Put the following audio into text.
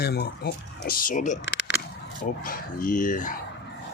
О, сюди. Оп, є.